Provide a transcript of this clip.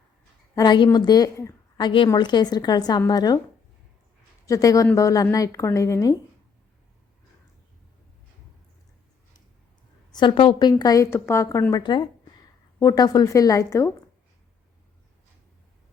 ರಾಗಿ ಮುದ್ದೆ ಹಾಗೆ ಮೊಳಕೆ ಹೆಸ್ರು ಕಾಳು ಸಾಂಬಾರು, ಜೊತೆಗೆ ಒಂದು ಬೌಲ್ ಅನ್ನ ಇಟ್ಕೊಂಡಿದ್ದೀನಿ. ಸ್ವಲ್ಪ ಉಪ್ಪಿನಕಾಯಿ ತುಪ್ಪ ಹಾಕ್ಕೊಂಡ್ಬಿಟ್ರೆ ಊಟ ಫುಲ್ಫಿಲ್ ಆಯಿತು.